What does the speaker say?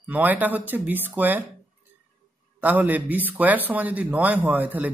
9টা হচ্ছে B square. তাহলে B square সমান যদি 9 হয়, তাহলে